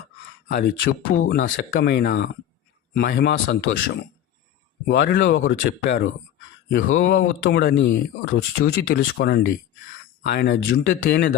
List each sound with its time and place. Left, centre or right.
0.4 s speech: left
4.9 s speech: left